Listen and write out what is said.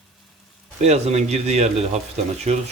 Beyazının girdiği yerleri hafiften açıyoruz.